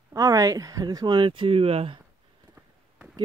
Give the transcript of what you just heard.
All right, I just wanted to give